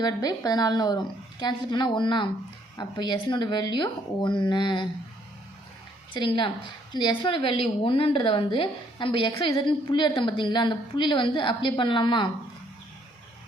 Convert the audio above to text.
Divide by 14ன்னு வரும். Cancel பண்ணால் ஒன்றா? அப்போ எஸ்னோட வேல்யூ 1, சரிங்களா? இந்த எஸ்னோட வேல்யூ 1ன்றதை வந்து நம்ம எக்ஸ் இசட்னு புள்ளி எடுத்தோம் பார்த்தீங்களா? அந்த புள்ளியில் வந்து அப்ளை பண்ணலாமா?